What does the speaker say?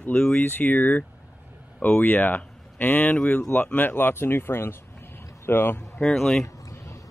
Louie's here. Oh yeah. And we met lots of new friends. So apparently